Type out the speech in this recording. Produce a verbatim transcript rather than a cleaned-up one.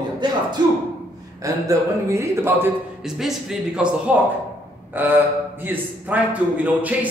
They have two. And uh, when we read about it, it's basically because the hawk, uh, he is trying to, you know, chase.